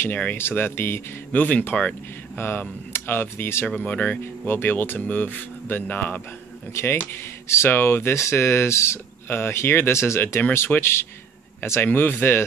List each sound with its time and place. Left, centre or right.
0.2 s speech: left
1.3 s speech: left
2.3 s speech: left
3.6 s speech: left
4.2 s speech: left
6.7 s speech: left
11.9 s speech: left